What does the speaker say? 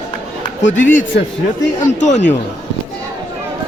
Подивіться, святий Антоніо.